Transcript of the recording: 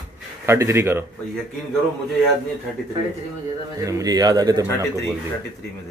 33 करो। भाई यकीन करो मुझे याद नहीं 33। 33 में दिया था। मुझे याद आ गया तो मैंने आपको बोल दिया। 33 में।